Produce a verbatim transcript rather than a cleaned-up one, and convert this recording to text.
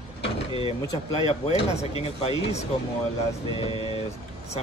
Eh, muchas playas buenas aquí en el país, como las de San